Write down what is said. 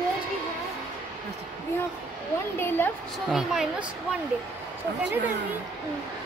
We have one day left, so we minus one day. So can you tell me?